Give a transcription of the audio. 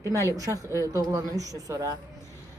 Deməli, uşaq doğulandan 3 gün sonra.